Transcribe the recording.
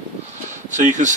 So you can